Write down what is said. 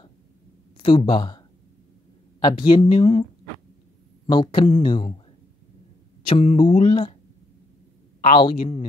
Thuba, Abienu, Malkanu, Chamul, Alyanu.